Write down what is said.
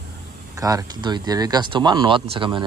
Cara, que doideira. Ele gastou uma nota nessa caminhonete.